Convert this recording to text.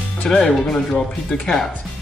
Today we're going to draw Pete the Cat.